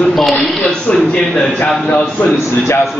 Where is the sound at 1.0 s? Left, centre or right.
Centre.